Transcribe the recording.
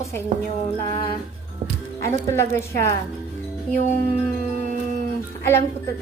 Sa inyo na ano talaga siya, yung alam ko.